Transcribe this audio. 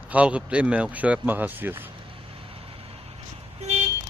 Kalkıp da inmeyen kuşlar hep makaslıyor.